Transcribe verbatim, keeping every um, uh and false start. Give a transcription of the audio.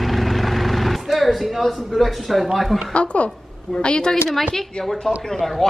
Stairs, you know, that's some good exercise, Michael. Oh, cool. We're, Are you talking to Mikey? Yeah, we're talking on our